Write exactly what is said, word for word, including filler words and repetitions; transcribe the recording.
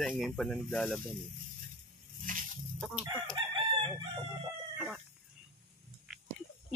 Ngayon pa na naglalaban eh.